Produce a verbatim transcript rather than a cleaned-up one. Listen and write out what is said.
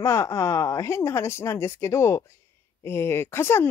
まあ、あー、変な話なんですけど、えー、火山